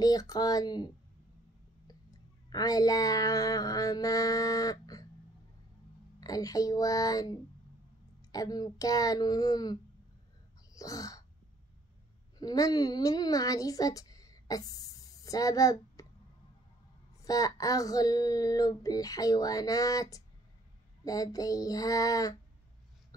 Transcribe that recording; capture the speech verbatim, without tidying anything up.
على عماء الحيوان أمكانهم الله من من معرفة السبب، فأغلب الحيوانات لديها.